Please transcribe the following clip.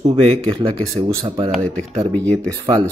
UV, que es la que se usa para detectar billetes falsos.